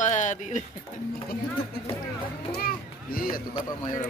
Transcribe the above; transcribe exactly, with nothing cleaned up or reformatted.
Sí, a tu papá mayor.